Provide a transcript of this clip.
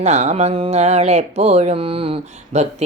നാമങ്ങളെപ്പോഴും ഭക്തി.